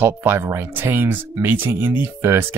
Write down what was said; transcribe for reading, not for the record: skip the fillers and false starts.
Top 5 ranked teams meeting in the first